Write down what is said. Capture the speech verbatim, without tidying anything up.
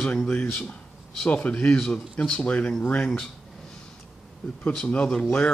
Using these self-adhesive insulating rings, it puts another layer.